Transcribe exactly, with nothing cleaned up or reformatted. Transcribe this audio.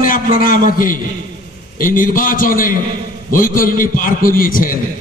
আপনারা আমাকে এই নির্বাচনে বৈতরণী পার করিয়েছেন।